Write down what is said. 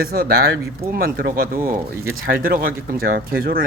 그래서 날 윗부분만 들어가도 이게 잘 들어가게끔 제가 개조를.